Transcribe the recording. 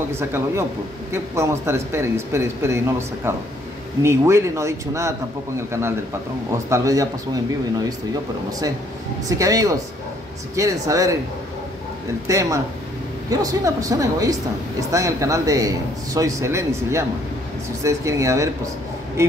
Que sacarlo yo, ¿por qué podemos estar espere y espere y espere y no lo he sacado? Ni Willy no ha dicho nada tampoco en el canal del patrón. O tal vez ya pasó un en vivo y no he visto yo, pero no sé. Así que amigos, si quieren saber el tema, yo no soy una persona egoísta. Está en el canal de Soy Seleni, se llama. Si ustedes quieren ir a ver, pues.